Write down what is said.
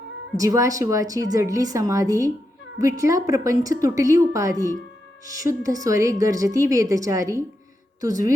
जीवाशिवाची जडली समाधी, विटला प्रपंच तुटली उपाधी, शुद्ध स्वरे गर्जती वेदचारी, तुजवी.